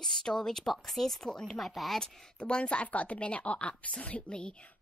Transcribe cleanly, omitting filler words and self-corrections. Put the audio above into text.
Storage boxes for under my bed. The ones that I've got at the minute are absolutely